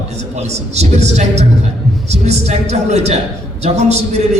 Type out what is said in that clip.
As a policy. শিবিরের স্ট্রেংথটা কোথায়? শিবিরের স্ট্রেংথটা হলো এটা, যখন শিবিরের।